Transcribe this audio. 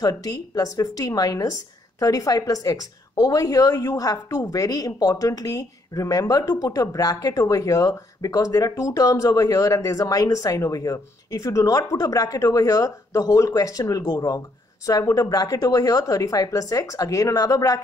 30 plus 50 minus 35 plus x. Over here, you have to very importantly remember to put a bracket over here because there are two terms over here and there's a minus sign over here. If you do not put a bracket over here, the whole question will go wrong. So I put a bracket over here, 35 plus x, again another bracket.